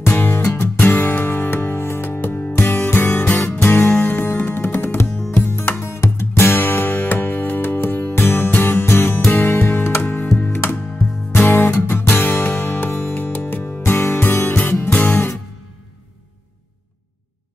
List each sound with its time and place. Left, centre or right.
0.0 s music: left
5.8 s music: left